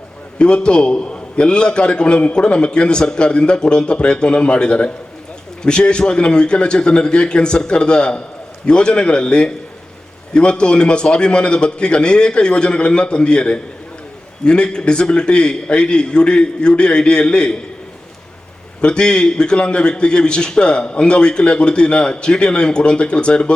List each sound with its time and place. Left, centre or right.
0.3 s a man's voice: centre
18.8 s a man's voice: centre